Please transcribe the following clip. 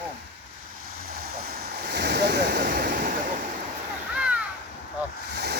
Bak. Güzel ver. Al.